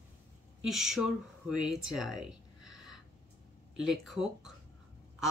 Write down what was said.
ঈশ্বর হয়ে যায়। লেখক।